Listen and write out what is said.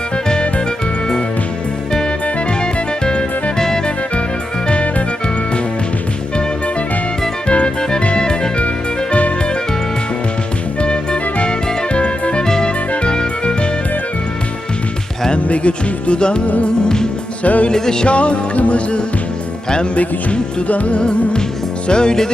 Pembe küçük dudağın söyledi şarkımızı. Pembe küçük dudağın söyledi.